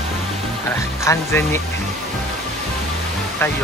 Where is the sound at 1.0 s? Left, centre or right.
Centre.